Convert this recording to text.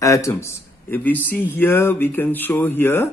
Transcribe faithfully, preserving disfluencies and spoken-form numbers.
atoms. If we see here, we can show here.